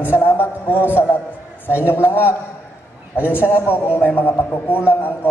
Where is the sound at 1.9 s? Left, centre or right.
Left.